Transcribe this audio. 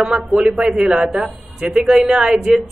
qualify થયેલા હતા, જેથી કરીને આ જે